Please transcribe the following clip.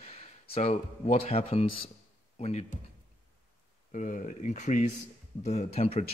So what happens when you increase the temperature?